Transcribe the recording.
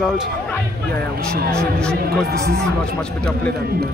Yeah, we should, because this is much, much better play than.